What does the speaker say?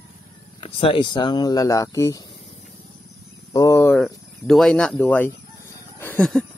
Sa isang lalaki. Or duway na, duway.